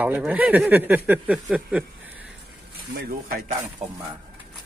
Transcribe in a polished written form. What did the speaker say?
เลยไหม ไม่รู้ใครจ้างคอมมา